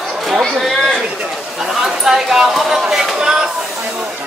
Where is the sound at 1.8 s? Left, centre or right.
Centre.